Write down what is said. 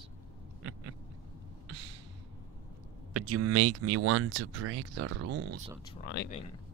But you make me want to break the rules of driving.